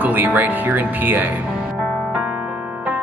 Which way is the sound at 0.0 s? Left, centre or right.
Right.